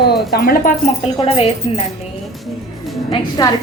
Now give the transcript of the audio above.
తమలపాకు మొక్కలు కూడా వేసిందండి. నెక్స్ట్.